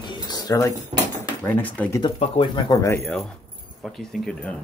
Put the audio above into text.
They're like right next, like get the fuck away from my Corvette, yo. Fuck you think you're doing?